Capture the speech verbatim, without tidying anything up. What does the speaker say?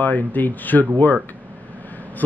indeed should work.